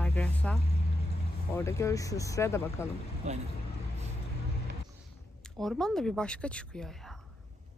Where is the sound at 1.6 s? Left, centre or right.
Centre.